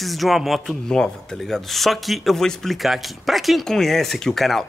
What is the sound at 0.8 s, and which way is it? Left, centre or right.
A man's voice, centre.